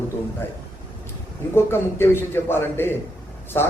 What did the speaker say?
ఉంటాయి. ఇంకొక ముఖ్య విషయం చెప్పాలంటే.